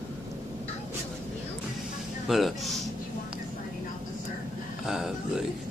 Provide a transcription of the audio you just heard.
But I have like